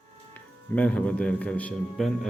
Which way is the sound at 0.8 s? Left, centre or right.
Centre.